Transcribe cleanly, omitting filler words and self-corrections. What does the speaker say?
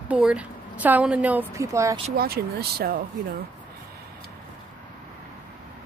Bored. So I want to know if people are actually watching this, so, you know.